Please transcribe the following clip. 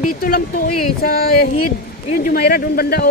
Dito lang to eh, sa Head. Yun, Jumeirah, doon banda oh.